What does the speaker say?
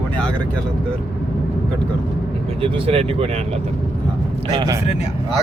कोणी आग्रह केला तर कट करतो. म्हणजे दुसऱ्यांनी कोणी आणला तर? हा. नाही, दुसऱ्यांनी.